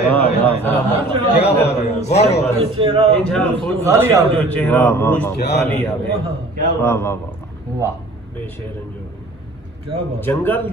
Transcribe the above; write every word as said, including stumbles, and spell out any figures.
वाह वाह वाह। क्या बात है, वाह वाह। इंझा फोटो खाली जो चेहरा मूंझ तो खाली आवे। वाह वाह वाह वाह। बेशेरन जो जंगल।